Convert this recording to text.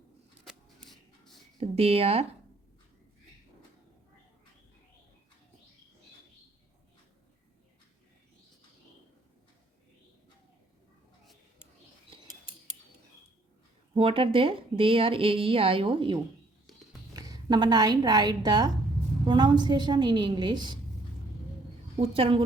They are. What are they? They are A, E, I, O, U. Number 9, write the pronunciation in English. উচ্চারণগুলো।